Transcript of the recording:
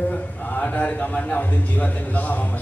කාට හරි කමක් නෑ හොඳින් ජීවත් වෙන්න තමයි මම.